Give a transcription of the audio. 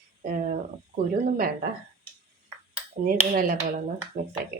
കുരുവൊന്നും വേണ്ട. ഇനി ഇത് നല്ലപോലെ ഒന്ന് മിക്സാക്കി.